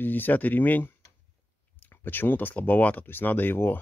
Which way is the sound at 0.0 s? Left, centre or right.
Left.